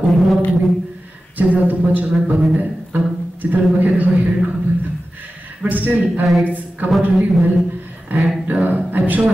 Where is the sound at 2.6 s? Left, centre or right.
Right.